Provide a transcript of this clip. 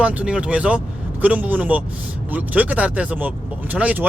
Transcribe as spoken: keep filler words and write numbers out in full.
튜닝을 통해서 그런 부분은 뭐 저희 거 다르다 해서 뭐, 뭐 엄청나게 좋아.